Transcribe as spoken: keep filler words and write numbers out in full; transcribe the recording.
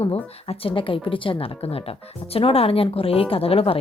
അച്ഛന്റെ കൈപ്പിടിച്ചാൽ നടക്കുന്നു കേട്ടോ. അച്ഛനോടാണ് ഞാൻ കുറേ കഥകൾ പറയുന്നത്.